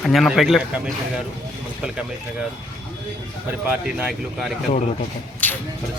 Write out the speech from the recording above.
Commissioner గారు, municipal commissioner గారు, మరి పార్టీ నాయకులు, కార్యకర్తలు, మరి.